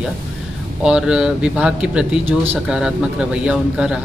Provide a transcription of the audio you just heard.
और विभाग के प्रति जो सकारात्मक रवैया उनका रहा।